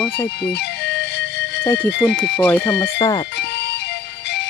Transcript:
ใส่ปุ๋ย ใส่ขี้ฝุ่นขี้ฝอยธรรมชาติ